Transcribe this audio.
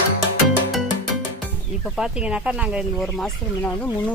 இப்போ பார்த்தீங்கன்னாக்கா நாங்கள் இந்த ஒரு மாதத்துக்கு முன்னே வந்து 300.